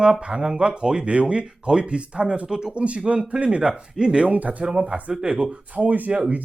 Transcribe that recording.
방안과 거의 내용이 거의 비슷하면서도 조금씩은 틀립니다. 이 내용 자체로만 봤을 때도 서울시의 의지